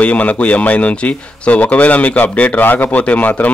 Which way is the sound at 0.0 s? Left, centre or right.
Left.